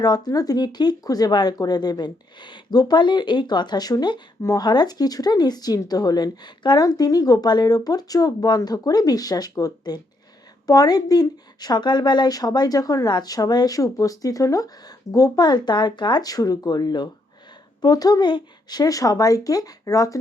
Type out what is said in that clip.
রত্ন তিনি ঠিক খুঁজে বার করে দেবেন। গোপালের এই কথা শুনে মহারাজ কিছুটা নিশ্চিন্ত হলেন, কারণ তিনি গোপালের ওপর চোখ বন্ধ করে বিশ্বাস করতেন। পরের দিন সকালবেলায় সবাই যখন রাজসভায় এসে উপস্থিত হলো, গোপাল তার কাজ শুরু করলো। প্রথমে সে সবাইকে রত্ন।